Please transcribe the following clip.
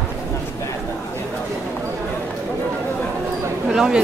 Là, on vient.